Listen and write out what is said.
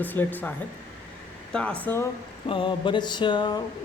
Bracelets आहेत. तर असं बरेचशा.